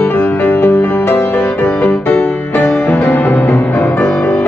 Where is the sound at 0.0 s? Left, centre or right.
Left.